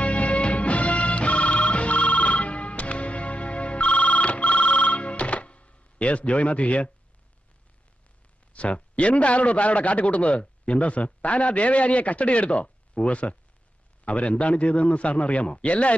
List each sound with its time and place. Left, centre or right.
0.0 s music: left
8.5 s a man's voice: left